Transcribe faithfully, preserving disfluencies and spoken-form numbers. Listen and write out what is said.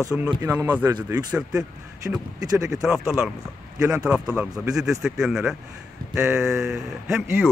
Motivasyonunu inanılmaz derecede yükseltti. Şimdi içerideki taraftarlarımıza, gelen taraftarlarımıza, bizi destekleyenlere ee, hem iyi